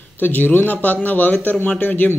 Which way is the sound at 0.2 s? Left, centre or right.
Left.